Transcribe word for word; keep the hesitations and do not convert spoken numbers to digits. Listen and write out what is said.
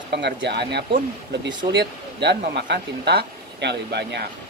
Pengerjaannya pun lebih sulit dan memakan tinta yang lebih banyak.